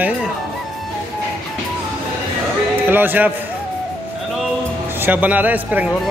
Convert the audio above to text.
Hello chef. Hello. Chef बना रहे हैं स्प्रिंग रोल।